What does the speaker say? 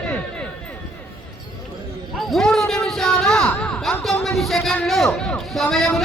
3 నిమిషాల 19 సెకండ్లు సమయంలో.